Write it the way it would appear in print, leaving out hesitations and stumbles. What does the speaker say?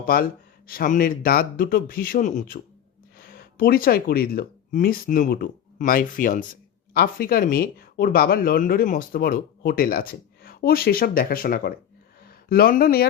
কপাল, সামনের দাঁত দুটো ভীষণ উঁচু। পরিচয় করিয়ে দিল, মিস নুবুটু, মাই ফিয়ন্সে। আফ্রিকার মেয়ে, ওর বাবার লন্ডনে মস্ত বড় হোটেল আছে, ও সেসব দেখাশোনা করে। London air.